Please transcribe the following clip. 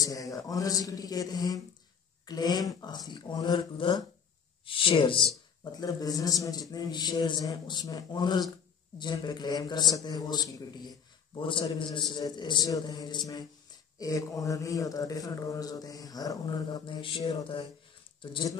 आएगा। Owners equity कहते हैं claim of the owner to the shares, मतलब बिजनेस में जितने भी शेयर्स हैं उसमें ओनर जिन पे क्लेम कर सकते हैं वो उसकी इक्विटी है। बहुत सारे बिजनेस ऐसे होते हैं जिसमें एक ओनर नहीं होता, डिफरेंट ओनर्स होते हैं, हर ओनर का अपना एक शेयर होता है। तो जितना